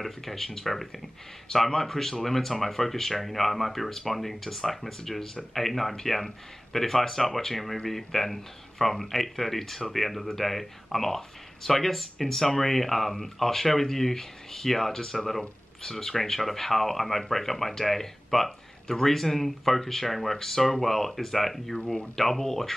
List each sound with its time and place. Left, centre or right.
0.0 s speech: centre
21.7 s speech: left
22.1 s speech: centre